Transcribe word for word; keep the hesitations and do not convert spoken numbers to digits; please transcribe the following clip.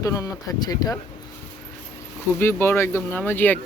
ওড়না থাকছে এটা, খুবই বড়, একদম নামাজি এক।